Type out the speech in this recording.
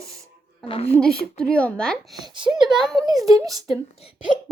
Anam, düşüp duruyorum ben. Şimdi ben bunu izlemiştim. Pek